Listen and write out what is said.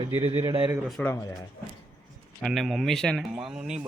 ધીરે ધીરે ડાયરેક્ટ રસોડામાં જાય. અને મમ્મી છે ને જમવાનું નહીં.